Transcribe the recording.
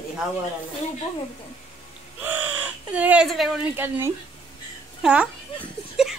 Ihawa ra na. Ihubo nga bitaw. Ano guys, kaya ko ni kani? Ha?